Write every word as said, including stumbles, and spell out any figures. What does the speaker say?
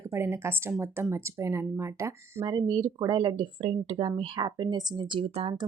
పడిన కష్టం మొత్తం మర్చిపోయాను అనమాట. మరి మీరు కూడా ఇలా డిఫరెంట్గా మీ హ్యాపీనెస్ని జీవితాంతం.